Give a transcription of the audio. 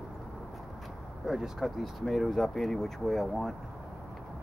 I just cut these tomatoes up any which way I want.